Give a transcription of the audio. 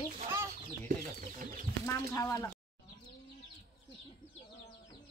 माम खावाला।